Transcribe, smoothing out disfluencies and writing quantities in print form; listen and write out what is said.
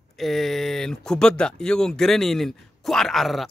Kubadda iyagoon garanaynin ku carcarara.